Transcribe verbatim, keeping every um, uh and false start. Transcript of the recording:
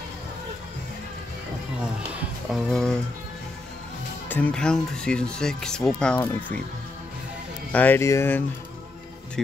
Oh, uh, ten pound for season six, four pound and three pound. Alien.